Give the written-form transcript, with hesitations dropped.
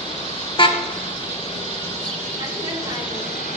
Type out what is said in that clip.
(no speech)